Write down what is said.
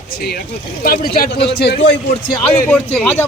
পাপড়ি চাট পড়ছে, দই পড়ছে, আলু পড়ছে, ভাজা।